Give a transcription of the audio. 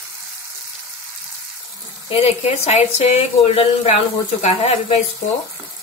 ये देखिए साइड से गोल्डन ब्राउन हो चुका है। अभी मैं इसको